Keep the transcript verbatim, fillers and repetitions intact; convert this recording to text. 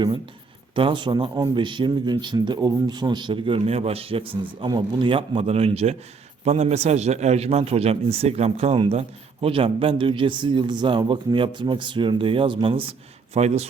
Daha sonra on beş yirmi gün içinde olumlu sonuçları görmeye başlayacaksınız. Ama bunu yapmadan önce bana mesajla Ercüment Hocam Instagram kanalından "Hocam, ben de ücretsiz yıldızname bakımı yaptırmak istiyorum" diye yazmanız faydası.